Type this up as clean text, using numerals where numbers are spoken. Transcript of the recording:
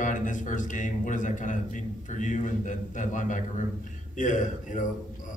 In this first game, what does that kind of mean for you and that linebacker room? Yeah, you know,